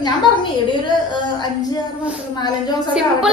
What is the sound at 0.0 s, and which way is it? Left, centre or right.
Speech, centre.